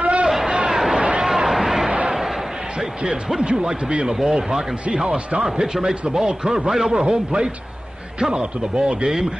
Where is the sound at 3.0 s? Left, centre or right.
Right.